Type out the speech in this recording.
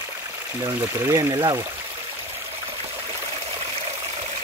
De donde proviene el agua.